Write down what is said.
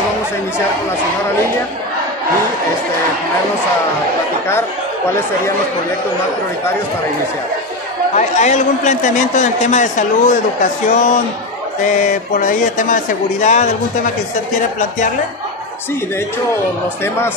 Vamos a iniciar con la señora Lilia y ponernos a platicar cuáles serían los proyectos más prioritarios para iniciar. ¿Hay algún planteamiento en el tema de salud, educación, por ahí el tema de seguridad, algún tema que usted quiera plantearle? Sí, de hecho los temas